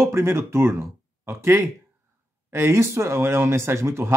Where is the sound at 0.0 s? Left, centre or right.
Right.